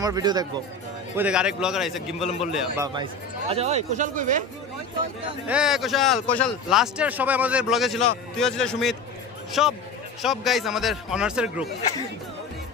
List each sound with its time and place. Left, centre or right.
0.0 s speech: centre
1.1 s a man's voice: centre; by 4.4 s right
5.5 s a man's voice: centre